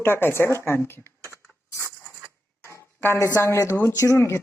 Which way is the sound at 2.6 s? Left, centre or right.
Left.